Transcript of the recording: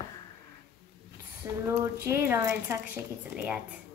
ლურჯი, რომელიც აქ შეგიძლიათ.